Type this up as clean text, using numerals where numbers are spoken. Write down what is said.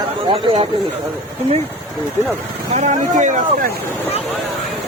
তুমি নিচে রাস্তায়।